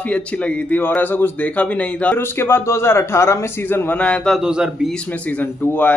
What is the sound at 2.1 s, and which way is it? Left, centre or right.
A man's voice, left.